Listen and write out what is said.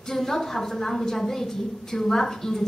Do not have the language ability to work in the